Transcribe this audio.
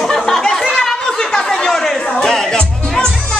¡Que siga la música, señores! Ya, ya.